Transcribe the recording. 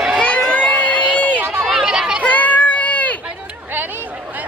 Harry! Harry! Ready?